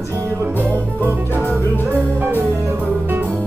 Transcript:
Dire mon vocabulaire.